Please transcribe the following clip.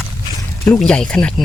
ลูกใหญ่ขนาดไหน